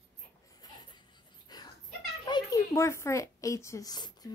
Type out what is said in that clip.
Might be more for ages